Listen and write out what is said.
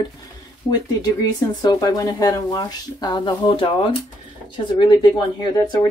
With the degreasing soap, I went ahead and washed the whole dog. She has a really big one here that's already